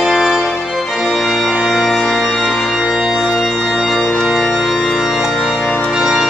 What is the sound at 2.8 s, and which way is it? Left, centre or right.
Music, centre.